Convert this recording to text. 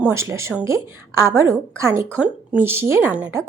মশলার সঙ্গে আবারও খানিকক্ষণ মিশিয়ে রান্নাটা।